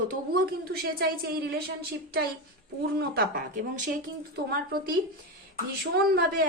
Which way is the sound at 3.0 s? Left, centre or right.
Right.